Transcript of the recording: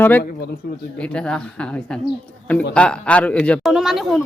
হবে? এটা আমি জানি না। আর এই যে। মানে।